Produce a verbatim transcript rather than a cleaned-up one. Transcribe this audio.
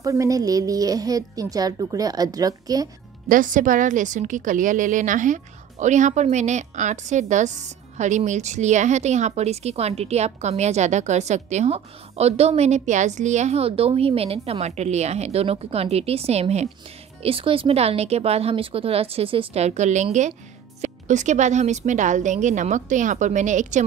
पर मैंने ले लिए है तीन चार टुकड़े अदरक के, दस से बारह लहसुन की कलियाँ ले लेना है। और यहाँ पर मैंने आठ से दस हरी मिर्च लिया है, तो यहाँ पर इसकी क्वांटिटी आप कम या ज़्यादा कर सकते हो। और दो मैंने प्याज लिया है और दो ही मैंने टमाटर लिया है, दोनों की क्वांटिटी सेम है। इसको इसमें डालने के बाद हम इसको थोड़ा अच्छे से स्टर कर लेंगे। उसके बाद हम इसमें डाल देंगे नमक। तो यहाँ पर मैंने एक चम्मच।